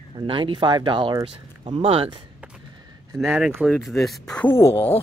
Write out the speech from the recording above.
are $95 a month, and that includes this pool.